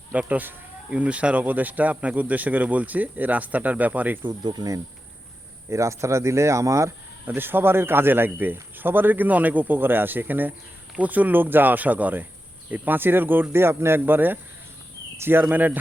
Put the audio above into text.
Doctor Yunus sir উপদেষ্টা, আপনাকে উদ্দেশ্য করে বলছি, এই রাস্তাটার ব্যাপারে একটু উদ্যোগ নেন। এই রাস্তাটা দিলে আমার সবারই কাজে লাগবে, সবারই কিন্তু অনেক উপকারে আসে। এখানে প্রচুর লোক যাওয়া আসা করে। এই পাঁচিলের গোড় দিয়ে আপনি একবারে চেয়ারম্যানের।